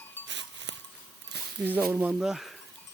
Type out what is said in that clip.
Biz de ormanda.